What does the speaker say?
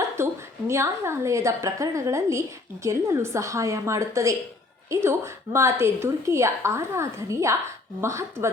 ಮತ್ತು ನ್ಯಾಯಾಲಯದ ಪ್ರಕರಣಗಳಲ್ಲಿ ಗೆಲ್ಲಲು ಸಹಾಯ ಮಾಡುತ್ತದೆ. ಇದು ಮಾತೆ ದುರ್ಗೆಯ ಆರಾಧನೆಯ ಮಹತ್ವದ.